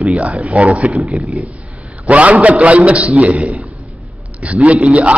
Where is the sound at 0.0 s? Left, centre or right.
Right.